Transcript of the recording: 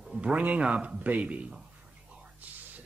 Bringing up baby. Oh, for Lord's sake.